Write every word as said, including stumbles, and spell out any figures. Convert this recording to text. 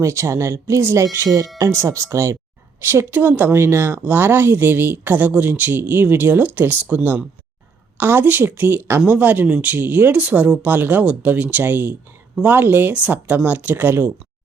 My channel. Please like, share and subscribe. శక్తివంతమైన వారాహిదేవి కథ గురించి ఈ వీడియోలో తెలుసుకుందాం. ఆదిశక్తి అమ్మవారి నుంచి ఏడు స్వరూపాలుగా ఉద్భవించాయి. వాళ్లే సప్తమాత్రికలు.